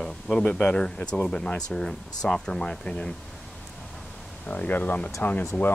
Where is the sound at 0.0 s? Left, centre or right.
Centre.